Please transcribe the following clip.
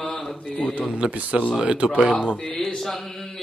Вот он написал эту поэму.